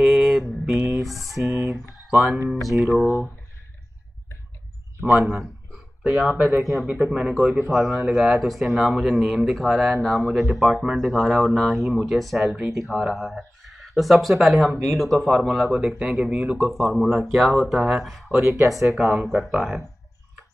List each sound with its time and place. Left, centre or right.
0.0 s mantra: centre
1.4 s a sound: right
2.0 s speech: centre
5.4 s speech: centre
18.4 s speech: right
18.9 s speech: centre